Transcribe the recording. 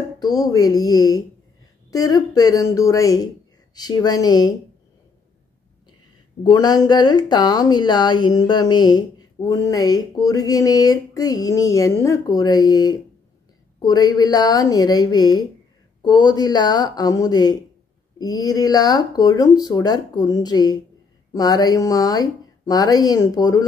தூவெளியே திருப்பெருந்துறை சிவனே. குணங்கள் தாமிலா இன்பமே உன்னை குறுகினேற்கு இனி என்ன குறையே. குறைவிலா நிறைவே கோதிலா அமுதே ஈரிலா கொழும் சுடர்க்குன்றே. மறையுமாய் மறையின் பொருள்.